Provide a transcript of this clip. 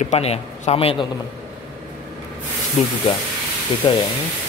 Depan ya, sama ya teman-teman. Dulu juga beda ya ini.